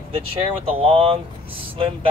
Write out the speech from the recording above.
The chair with the long, slim back.